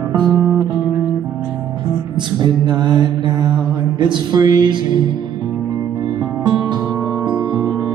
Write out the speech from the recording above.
It's midnight now and it's freezing.